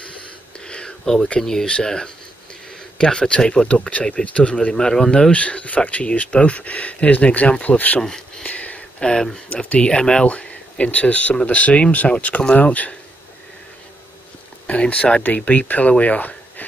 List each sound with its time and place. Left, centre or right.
0.7 s a sound: left
1.4 s speech: centre; by 4.7 s left
4.7 s speech: centre
5.3 s speech: left
8.0 s a sound: centre
8.5 s a sound: left
9.5 s speech: left
10.2 s speech: left
14.7 s speech: left
15.2 s speech: left